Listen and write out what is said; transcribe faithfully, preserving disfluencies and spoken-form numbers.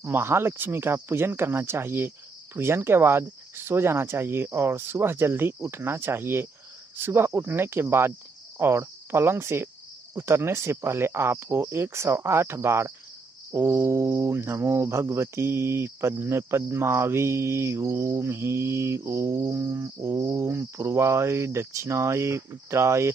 महालक्ष्मी का पूजन करना चाहिए। पूजन के बाद सो जाना चाहिए और सुबह जल्दी उठना चाहिए। सुबह उठने के बाद और पलंग से उतरने से पहले आपको एक सौ आठ बार ओम नमो भगवती पद्म पद्मावी ओम ही ओम ओम पूर्वाय दक्षिणाय उत्तराय।